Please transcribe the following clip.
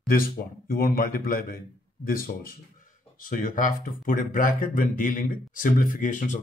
this one. You won't multiply by this also. So you have to put a bracket when dealing with simplifications of